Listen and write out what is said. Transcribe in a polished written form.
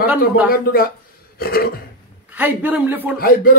Ngannduɗaa. Hay berem lefol. Hay berem.